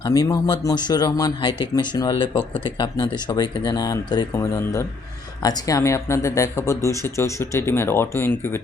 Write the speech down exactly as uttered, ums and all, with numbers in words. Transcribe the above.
আমি Mohammad Moshiur Rahman, hi tech machine ওয়ার্ল্ডের পক্ষ থেকে আপনাদের সবাইকে জানাই আন্তরিক অভিনন্দন। আজকে আমি আপনাদের দেখাবো দুইশো চৌষট্টি ডিমের অটো ইনকিউবেটর।